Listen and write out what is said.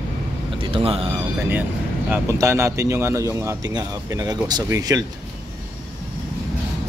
At ito nga, okay na yan. Puntahan natin yung ano, yung ating pinagagawa sa windshield.